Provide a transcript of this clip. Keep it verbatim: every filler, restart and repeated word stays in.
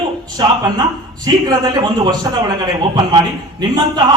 Shop ಅನ್ನ ಶೀಘ್ರದಲ್ಲೇ ಒಂದು ವರ್ಷದ ಒಳಗಡೆ ಓಪನ್ ಮಾಡಿ ನಿಮ್ಮಂತಹ.